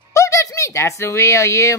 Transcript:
Oh, that's me. That's the real you,